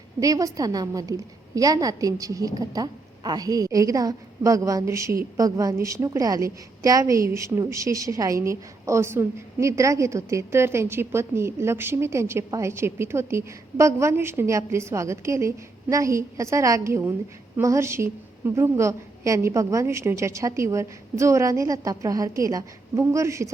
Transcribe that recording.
देवस्थानामधील या नात्यांची ही कथा आहे. एकदा भगवान ऋषी भगवान विष्णूकडे आले. त्यावेळी विष्णू शेषशायीने असून निद्रा घेत होते, तर त्यांची पत्नी लक्ष्मी त्यांचे पाय चेपीत होती. भगवान विष्णूंनी आपले स्वागत केले नाही याचा राग घेऊन महर्षी भृंग यांनी भगवान विष्णूंच्या छातीवर जोराने लता प्रहार केला. भृंग ऋषीचा.